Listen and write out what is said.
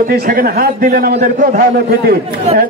সেখানে হাত দিলেন আমাদের প্রধান অতিথি।